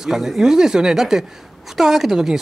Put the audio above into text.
かね。柚子ですよね。だって蓋開けた時に。